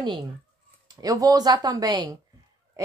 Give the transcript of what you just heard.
Eu vou usar também.